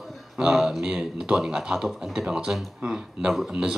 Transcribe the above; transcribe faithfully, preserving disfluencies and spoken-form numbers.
Mi na tuah ning a tha tuk an ti peng cun na na.